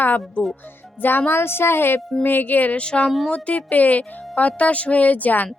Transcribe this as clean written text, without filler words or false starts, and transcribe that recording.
আব্বু। জামাল সাহেব মেঘের সম্মতি পেয়ে হতাশ হয়ে যান।